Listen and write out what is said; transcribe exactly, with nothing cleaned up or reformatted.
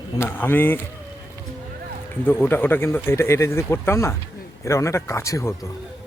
না, আমি কিন্তু ওটা ওটা কিন্তু এটা এটা যদি করতাম না, এটা অনেকটা কাছে হতো।